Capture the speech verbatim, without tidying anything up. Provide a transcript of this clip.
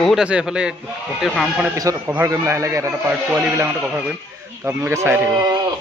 বহুত আছে এইফালে। গোটেই ফাৰ্মখনে পিছত কভাৰ কৰিম লাহে লাহে, এটা এটা পাৰ্ট, পোৱালিবিলাকতো কভাৰ কৰিম। তো আপোনালোকে চাই থাকিব।